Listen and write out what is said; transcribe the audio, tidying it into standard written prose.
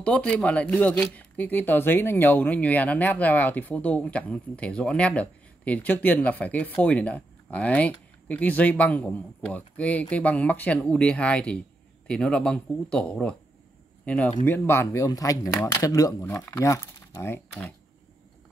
Tốt thế mà lại đưa cái tờ giấy nó nhầu, nó nhòe, nó nét ra vào thì photo cũng chẳng thể rõ nét được. Thì trước tiên là phải cái phôi này đã. Đấy, cái dây băng của cái băng Maxell UD2 thì nó là băng cũ tổ rồi, nên là miễn bàn với âm thanh của nó, chất lượng của nó nha. Đấy, này.